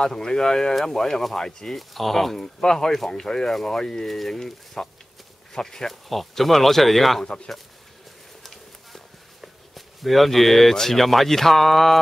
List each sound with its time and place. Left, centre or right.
0.0 s speech: centre
6.0 s speech: centre
8.5 s a sound: centre